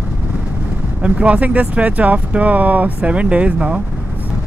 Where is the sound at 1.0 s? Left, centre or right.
Centre.